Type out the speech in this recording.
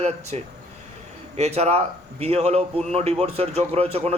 যাচ্ছে। এছাড়া বিয়ে হলেও পূর্ণ ডিভোর্সের যোগ রয়েছে। কোনো।